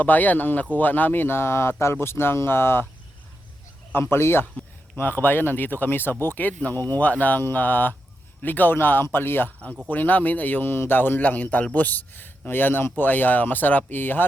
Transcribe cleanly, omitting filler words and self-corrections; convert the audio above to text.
Kabayan, ang nakuha namin na talbos ng ampalaya. Mga kabayan, nandito kami sa bukid, nangunguha ng ligaw na ampalaya. Ang kukunin namin ay yung dahon lang, yung talbos. Ayan ang po ay masarap ihalo.